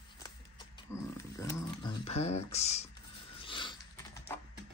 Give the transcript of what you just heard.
There we go. 9 packs.